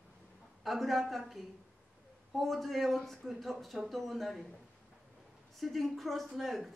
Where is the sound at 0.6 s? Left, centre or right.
Centre.